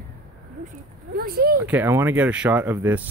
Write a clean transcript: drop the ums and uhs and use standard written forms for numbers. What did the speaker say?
Yoshi. Okay, I want to get a shot of this.